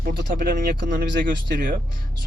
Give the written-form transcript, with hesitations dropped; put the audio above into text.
Burada tabelanın yakınlığını bize gösteriyor.